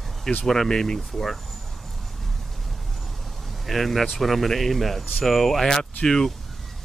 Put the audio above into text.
is what I'm aiming for. And that's what I'm going to aim at. So I have to